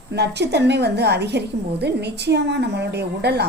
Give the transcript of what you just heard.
நச்சுத்தன்மை வந்து அதிகரிக்கும் போது நிச்சயமாக நம்மளுடைய உடல்